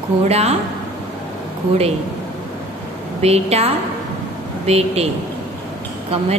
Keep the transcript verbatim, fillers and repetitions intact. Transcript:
घोड़ा घोड़े, बेटा बेटे, कमरा।